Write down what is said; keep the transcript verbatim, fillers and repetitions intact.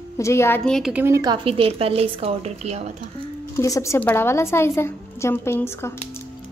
मुझे याद नहीं है क्योंकि मैंने काफ़ी देर पहले इसका ऑर्डर किया हुआ था। ये सबसे बड़ा वाला साइज़ है जंपिंग्स का।